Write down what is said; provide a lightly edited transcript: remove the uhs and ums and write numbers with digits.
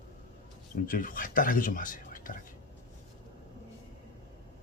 좀 이제 활달하게 좀 하세요. 활달하게.